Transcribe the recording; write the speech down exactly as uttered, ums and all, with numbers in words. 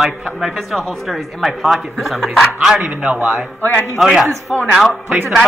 My, my pistol holster is in my pocket for some reason. I don't even know why. Oh yeah, he takes Oh, yeah. his phone out, puts it Takes the back.